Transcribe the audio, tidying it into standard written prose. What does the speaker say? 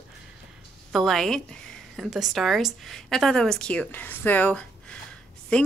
The light and the stars. I thought that was cute. So thank